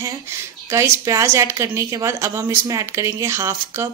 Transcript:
Guys, प्याज add करने के बाद अब हम इसमें ऐड करेंगे हाफ कप।